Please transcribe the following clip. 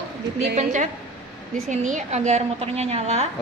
Dipencet di sini agar motornya nyala.